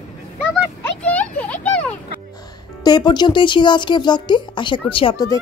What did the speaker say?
তো এ পর্যন্তই ছিল আজকের ব্লগটি। আশা করছি আপনাদের।